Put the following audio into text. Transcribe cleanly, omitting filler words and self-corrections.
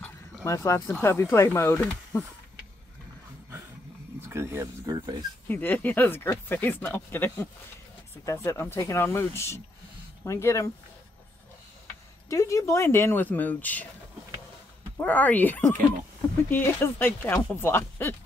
Mudflap's in puppy play mode. It's because he had his grr face. He did. He had his grr face. No, I'm kidding. He's like, that's it. I'm taking on Mooch. I'm gonna get him. Dude, you blend in with Mooch. Where are you? It's camo. He is like camouflage.